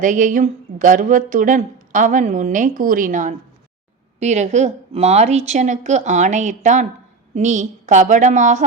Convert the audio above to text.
கதையையும் கர்வத்துடன் அவன் முன்னே கூறினான். பிறகு மாரீசனுக்கு ஆணையிட்டான், நீ கபடமாக